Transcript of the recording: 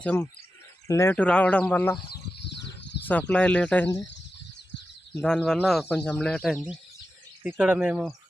కొంచెం లేటు రావడం వల్ల సప్లై లేట్ అయింది, దానివల్ల కొంచెం లేట్ అయింది. ఇక్కడ మేము.